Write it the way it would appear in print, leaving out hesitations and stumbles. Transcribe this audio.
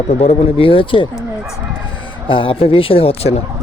আপনার বড় বোনের বিয়ে হয়েছে? হয়েছে। আপনার বিয়ে সাথে হচ্ছে না?